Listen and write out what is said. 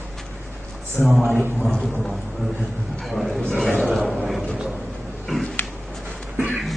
Assalamualaikum warahmatullahi wabarakatuh.